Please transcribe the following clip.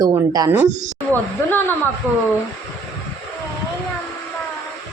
ఉంటాను. వద్దు నాన్న మాకు.